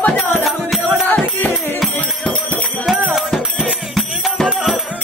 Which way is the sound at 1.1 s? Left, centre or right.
Left.